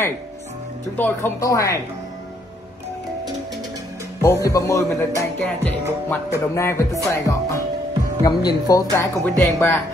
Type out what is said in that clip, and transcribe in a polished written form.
Chúng tôi không tấu hài. 4:30 mình lại tan ca chạy một mạch từ Đồng Nai về tới Sài Gòn. Ngắm nhìn phố xá cùng với đèn ba.